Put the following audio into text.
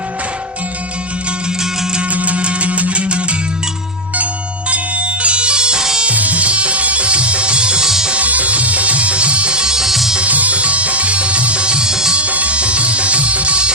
(no speech)